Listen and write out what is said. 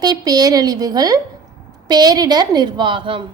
பேரழிவுகள், பேரிடர் நிர்வாகம்.